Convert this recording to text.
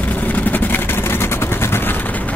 (no speech)